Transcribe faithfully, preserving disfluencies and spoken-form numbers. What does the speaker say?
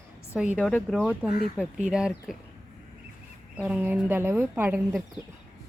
So இதோட growth வந்து இப்போ இப்படி தான் இருக்குது பாருங்கள். இந்த அளவு படர்ந்துருக்கு.